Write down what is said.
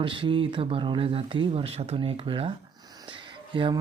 वर्षी इथं भरवल्या जाते, वर्षातून एक वेळा. या.